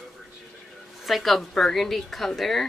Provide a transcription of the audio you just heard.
It's like a burgundy color.